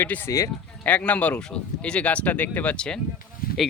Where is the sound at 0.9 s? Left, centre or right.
Left.